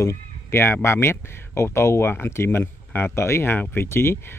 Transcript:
Ra 3 mét ô tô anh chị mình tới vị trí.